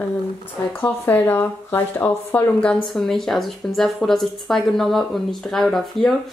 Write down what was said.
Zwei Kochfelder reicht auch voll und ganz für mich. Also ich bin sehr froh, dass ich zwei genommen habe und nicht drei oder vier.